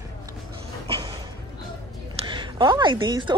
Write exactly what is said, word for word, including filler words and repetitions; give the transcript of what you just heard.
Oh, I like these too.